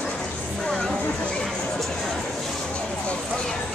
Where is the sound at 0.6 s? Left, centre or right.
Centre.